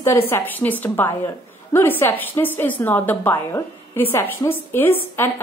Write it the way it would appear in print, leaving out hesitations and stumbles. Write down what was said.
The receptionist buyer? No, receptionist is not the buyer. Receptionist is an